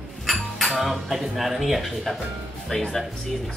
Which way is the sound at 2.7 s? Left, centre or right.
Centre.